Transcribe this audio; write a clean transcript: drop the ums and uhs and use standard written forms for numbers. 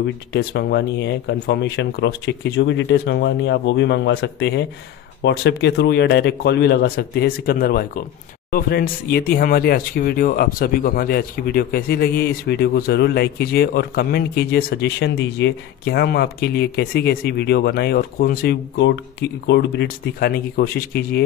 भी डिटेल्स मंगवानी है, confirmation cross check की जो भी डिटेल्स मंगवानी है आप वो भी मंगवा सकते हैं व्हाट्सएप के थ्रू, या डायरेक्ट कॉल भी लगा सकते हैं सिकंदर भाई को। तो फ्रेंड्स ये थी हमारी आज की वीडियो। आप सभी को हमारी आज की वीडियो कैसी लगी, इस वीडियो को ज़रूर लाइक कीजिए और कमेंट कीजिए, सजेशन दीजिए कि हम आपके लिए कैसी कैसी वीडियो बनाएं और कौन सी गोट ब्रीड्स दिखाने की कोशिश कीजिए।